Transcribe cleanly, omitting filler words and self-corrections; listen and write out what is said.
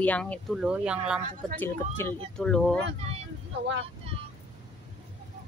Yang itu loh, yang lampu kecil-kecil itu loh.